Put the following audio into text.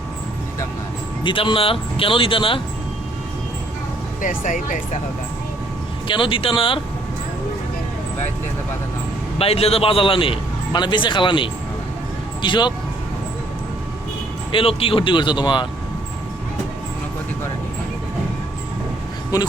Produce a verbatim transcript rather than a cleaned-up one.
দিতাম না। দিতাম না। কেন দিতে না? पैसा ही पैसा होगा। কেন দিতে না আর? বাইরে বাজালাম। বাইদলে তো বাজালানি, মানে বেঁচে খালানি। কৃষক এ লোক কি ক্ষতি করছে তোমার? কোনো ক্ষতি করেনি। উনি।